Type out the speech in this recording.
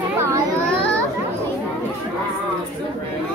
Fire.